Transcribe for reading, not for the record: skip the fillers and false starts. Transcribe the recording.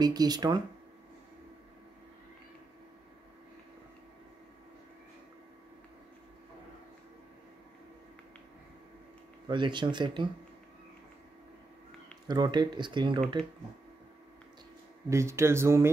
Keystone. Projection setting, rotate, screen rotate, digital zoom in.